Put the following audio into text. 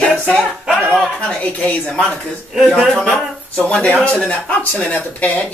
You know what I'm saying? I got all kind of AKAs and monikers. You know what I'm talking about? So one day I'm chilling at the pad.